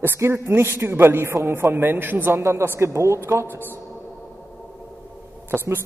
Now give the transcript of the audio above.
Es gilt nicht die Überlieferung von Menschen, sondern das Gebot Gottes. Das müssen